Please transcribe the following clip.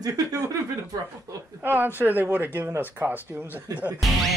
Dude, it would have been a problem. Oh, I'm sure they would have given us costumes.